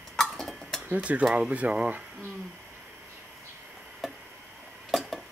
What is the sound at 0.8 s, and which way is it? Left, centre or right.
Speech, right.